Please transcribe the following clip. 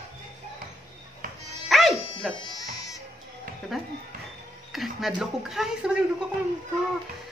Ay! Look. Diba? Nadlo ko, guys. Nadlo ko ko.